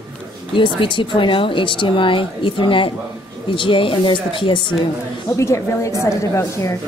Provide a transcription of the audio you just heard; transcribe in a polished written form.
USB 2.0, HDMI, Ethernet, VGA, and there's the PSU. What we get really excited about here